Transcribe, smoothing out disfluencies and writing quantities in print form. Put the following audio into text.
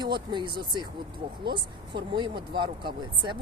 І от ми із оцих от двох лоз формуємо два рукави. Це